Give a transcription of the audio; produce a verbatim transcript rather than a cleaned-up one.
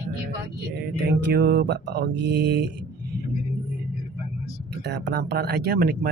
Oke, thank you Pak Pak Ogi. Kita pelan-pelan aja menikmati.